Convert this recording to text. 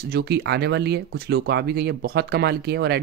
जो कि आने वाली है, कुछ लोगों को आ भी गई है, बहुत कमाल की है। और।